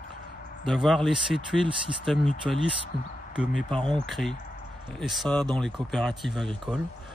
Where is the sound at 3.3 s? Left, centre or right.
Centre.